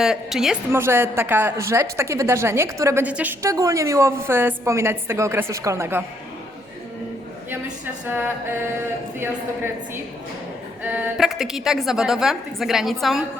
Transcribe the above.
Czy jest może taka rzecz, takie wydarzenie, które będziecie szczególnie miło wspominać z tego okresu szkolnego? Ja myślę, że wyjazd do Grecji. Praktyki, tak, zawodowe za granicą.